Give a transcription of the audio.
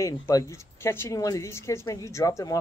But you catch any one of these kids, man, you drop them off.